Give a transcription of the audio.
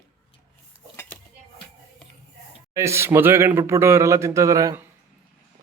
ಮದುವೆ ಗಂಡು ಬಿಟ್ಬಿಟ್ಟು ಅವರೆಲ್ಲ ತಿಂತಾ ಇದಾರೆ.